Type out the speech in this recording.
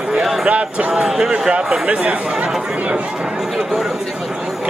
Grab to pivot grab, but misses.